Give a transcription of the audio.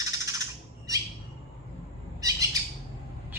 (no speech)